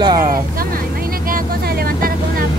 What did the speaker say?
Cama, imagina que esa cosa se levantara con una.